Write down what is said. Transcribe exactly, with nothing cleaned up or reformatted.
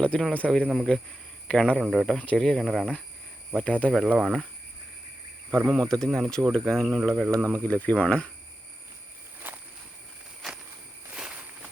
വെള്ളത്തിനുള്ള സൗകര്യം നമുക്ക് കിണറുണ്ട് കേട്ടോ. ചെറിയ കിണറാണ്, വറ്റാത്ത വെള്ളമാണ്. പറമ്പ് മൊത്തത്തിൽ നനച്ചു കൊടുക്കാനുള്ള വെള്ളം നമുക്ക് ലഭ്യമാണ്.